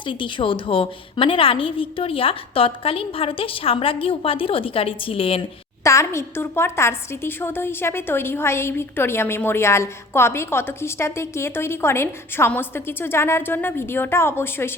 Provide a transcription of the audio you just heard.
স্মৃতিসৌধ। মানে রানী ভিক্টোরিয়া তৎকালীন ভারতের সাম্রাজ্ঞী উপাধির অধিকারী ছিলেন। তার মৃত্যুর পর তার স্মৃতিসৌধ হিসাবে তৈরি হয় এই ভিক্টোরিয়া মেমোরিয়াল। কবে কত খ্রিস্টাব্দে কে তৈরি করেন সমস্ত কিছু জানার জন্য ভিডিওটা অবশ্যই।